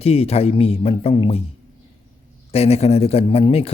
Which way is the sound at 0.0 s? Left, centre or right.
Left.